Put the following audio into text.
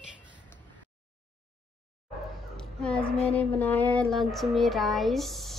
आज मैंने बनाया है लंच में राइस।